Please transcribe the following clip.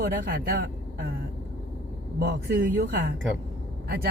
เด้อค่ะแต่บอกชื่ออยู่ค่ะ ครับ อาจารย์